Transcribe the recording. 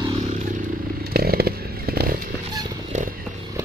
(no speech)